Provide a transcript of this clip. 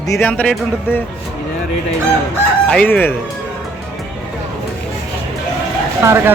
ఇది ఎంత రేటు ఉంటుంది? ఇదే రేట్ 5,000. 5,000.